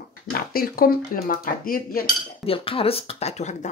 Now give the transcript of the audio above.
نعطي لكم المقادير يا الحباب. ديال القارص قطعته هكذا.